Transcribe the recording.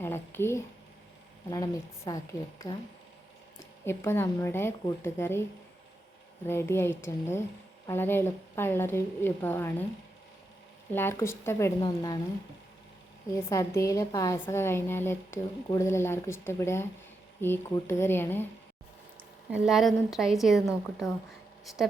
ഇളക്കി നല്ലോണം മിക്സാക്കി വെക്കുക. ഇപ്പോൾ നമ്മുടെ കൂട്ടുകറി റെഡി ആയിട്ടുണ്ട്. വളരെ എളുപ്പമുള്ളൊരു വിഭവമാണ്, എല്ലാവർക്കും ഇഷ്ടപ്പെടുന്ന ഒന്നാണ്. ഈ സദ്യയിൽ പായസമൊക്കെ കഴിഞ്ഞാൽ ഏറ്റവും കൂടുതൽ എല്ലാവർക്കും ഇഷ്ടപ്പെടുക ഈ കൂട്ടുകറിയാണ്. എല്ലാവരും ഒന്ന് ട്രൈ ചെയ്ത് നോക്കൂട്ടോ.